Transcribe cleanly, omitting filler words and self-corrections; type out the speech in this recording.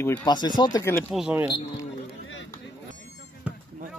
Güey, pasesote que le puso, mira.